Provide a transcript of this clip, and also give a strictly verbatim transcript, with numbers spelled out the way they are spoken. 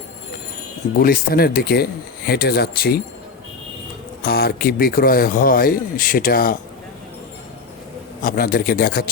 গুলিস্তানের দিকে হেঁটে যাচ্ছি, আর কি বিক্রয় হয় সেটা আপনাদেরকে দেখাচ্ছি।